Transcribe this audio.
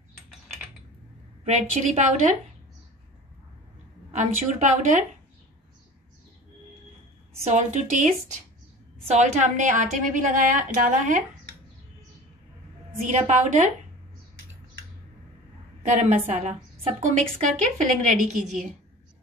Red chilli powder, amchur powder, salt to taste. Salt हमने आटे में भी लगाया डाला है, जीरा पाउडर, गरम मसाला। सबको मिक्स करके फिलिंग रेडी कीजिए।